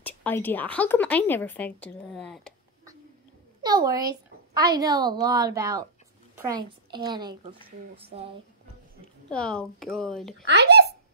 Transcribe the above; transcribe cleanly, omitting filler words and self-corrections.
Idea. How come I never factored that? No worries. I know a lot about pranks and April Fool's Day. Oh, good. I just